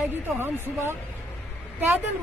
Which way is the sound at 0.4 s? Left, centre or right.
Right.